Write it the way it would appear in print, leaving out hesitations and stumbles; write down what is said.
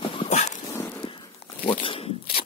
Вот.